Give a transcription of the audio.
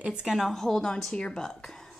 It's going to hold onto your book.